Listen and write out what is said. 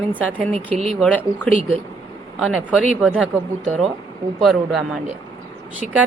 સાથેની ખીલી વડે ઉખડી ગઈ અને ફરી બધા કબૂતરો ઉપર ઉડવા માંડ્યા. શિકારી.